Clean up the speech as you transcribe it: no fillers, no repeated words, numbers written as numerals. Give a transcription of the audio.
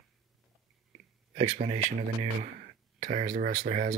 Explanation of the new tires the Rustler has.